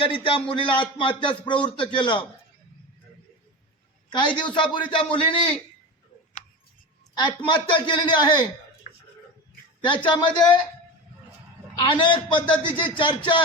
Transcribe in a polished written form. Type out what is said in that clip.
आणि त्या मुलीला आत्महत्यास प्रवृत्त केलं. काही दिवसापूर्वी त्या मुलीने आत्महत्या केलेली आहे. त्याच्यामध्ये अनेक पद्धतीची चर्चा.